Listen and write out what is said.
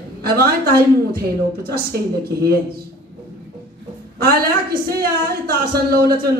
Ahivang hitia hi mu thei lou pi chu asei le kihe. Ahile akisei a itahsan lou le chun.